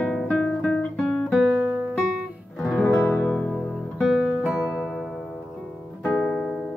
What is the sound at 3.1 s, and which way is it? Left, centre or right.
Music, centre.